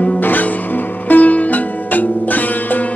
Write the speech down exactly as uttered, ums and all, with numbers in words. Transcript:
(no speech)